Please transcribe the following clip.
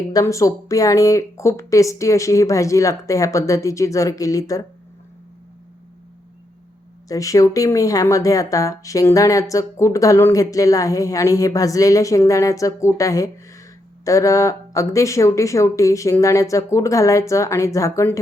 एकदम सोपी आणि खूप टेस्टी अशी ही भाजी लागते ह्या पद्धतीची जर केली तर. तर शेवटी मी ह्यामध्ये आता शेंगदाण्याचं कूट घालून घेतलेलं आहे आणि हे भाजलेल्या शेंगदाण्याचं कूट आहे. तर अगदी शेवटी शेवटी शेंगदाण्याचं कूट घालायचं आणि झाकण.